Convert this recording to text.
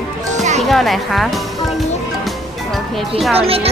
พิงเอาไหนคะ เอาอันนี้ค่ะ โอเคพิงเอาอันนี้